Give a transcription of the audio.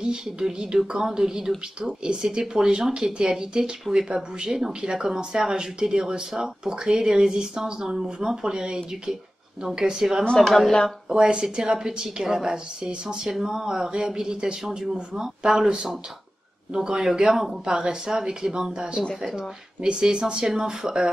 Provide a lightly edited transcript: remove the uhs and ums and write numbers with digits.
Lits, de lits de camp, de lits d'hôpitaux. Et c'était pour les gens qui étaient alités, qui pouvaient pas bouger. Donc il a commencé à rajouter des ressorts pour créer des résistances dans le mouvement pour les rééduquer. Donc c'est vraiment... Ça vient de là. Ouais, c'est thérapeutique à la base. C'est essentiellement réhabilitation du mouvement par le centre. Donc en yoga, on comparerait ça avec les bandhas en fait. Mais c'est essentiellement